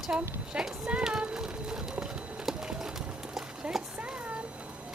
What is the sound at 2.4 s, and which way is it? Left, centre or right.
Clip-clop, centre.